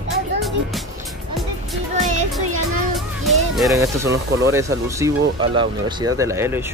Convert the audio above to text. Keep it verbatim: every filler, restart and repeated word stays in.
¿Dónde tiro eso? Ya no lo quiero. Miren, estos son los colores alusivos a la Universidad de la L S U.